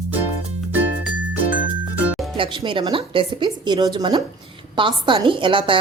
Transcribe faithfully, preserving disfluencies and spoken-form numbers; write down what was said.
Lakshmi Ramana recipes. ఈరోజు మనం పాస్తాని ఎలా తయారు